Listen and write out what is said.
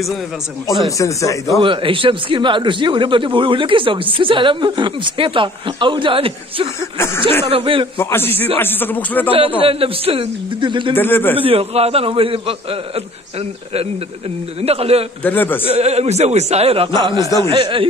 Anniversaire. قول لهم سنة سعيدة. هو هشام مسكين ما عندوش ولا كيسوق سلام بسيطة او يعني شي ما بقاش يسوق البوكسليطه. لا لا لا. دار لاباس. مليون قاطن النقل. دار لاباس. المزدوج الصغيرة. نعم، المزدوج.